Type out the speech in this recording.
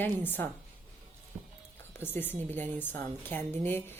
İnsan, kapasitesini bilen insan, kendini